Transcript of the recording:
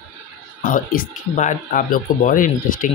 और इसके बाद आप लोग को बहुत इंटरेस्टिंग।